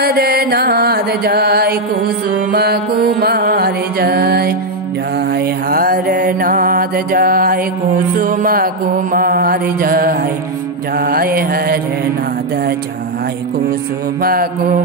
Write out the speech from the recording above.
Harnath Jai Kusum Kumar Jai. Jai Harnath Jai Kusum Kumar Jai. Jai Harnath Jai Kusum Kumar.